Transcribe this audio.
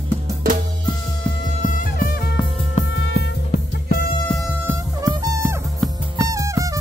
(no speech)